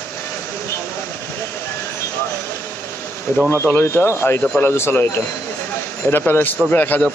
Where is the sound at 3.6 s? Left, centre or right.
Left.